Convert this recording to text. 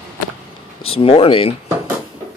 This morning,